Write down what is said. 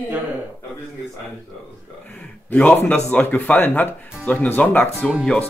Ja, wir sind jetzt einig da, das ist egal. Wir hoffen, dass es euch gefallen hat. Solch eine Sonderaktion hier aus